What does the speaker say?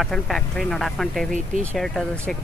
Cotton factory ನೋಡಾಕ್ ಹೊಂಟೇವಿ. T shirt ಅದು.